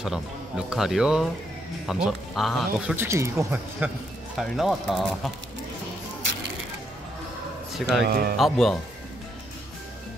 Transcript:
처럼 루카리오 밤서. 아, 솔직히 이거 잘 나왔다. 치갈기. 아, 뭐야.